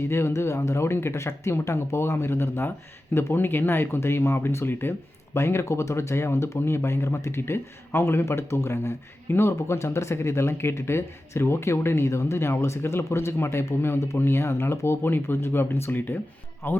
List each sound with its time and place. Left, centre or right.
0.0 s speech: left